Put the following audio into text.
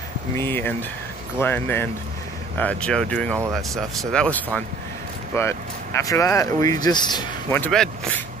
Me and Glenn and Joe doing all of that stuff. So that was fun. But after that, we just went to bed.